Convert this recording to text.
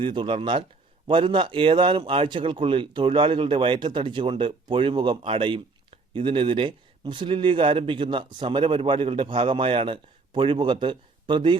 തുടർന്നാൽ വരുന്ന ഏതാനും ആഴ്ചകൾക്കുള്ളിൽ തൊഴിലാളികളുടെ വയറ്റത്തടിച്ചുകൊണ്ട് പൊഴിമുഖം അടയും. ഇതിനെതിരെ മുസ്ലിം ലീഗ് ആരംഭിക്കുന്ന സമരപരിപാടികളുടെ ഭാഗമായാണ് പൊഴിമുഖത്ത് പ്രതീക.